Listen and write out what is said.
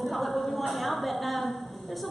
Call it what we want now, but there's a